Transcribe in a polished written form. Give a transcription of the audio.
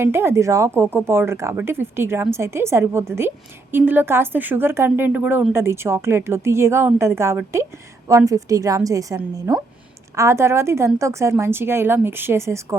అంటే అది రా కోకో పౌడర్ కాబట్టి 50 గ్రామ్స్ అయితే సరిపోతుంది. ఇందులో కాస్త షుగర్ కంటెంట్ కూడా ఉంటుంది చాక్లెట్లో, తీయగా ఉంటుంది కాబట్టి 150 గ్రామ్స్ వేసాను నేను. ఆ తర్వాత ఇదంతా ఒకసారి మంచిగా ఇలా మిక్స్ చేసేసుకో.